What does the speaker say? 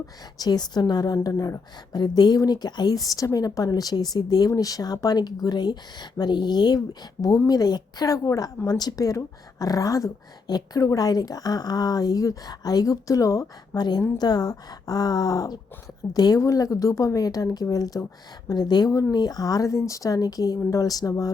చేస్తున్నారు అంటున్నాడు. మరి దేవునికి అయిష్టమైన పనులు చేసి దేవుని శాపానికి గురై మరి ఏ భూమి మీద ఎక్కడ కూడా మంచి పేరు రాదు. ఎక్కడ కూడా ఆయన ఐగుప్తులో మరి ఎంత దేవుళ్ళకు ధూపం వేయటానికి వెళ్తూ మరి దేవుణ్ణి ఆరాధించడానికి ఉండవలసిన వారు.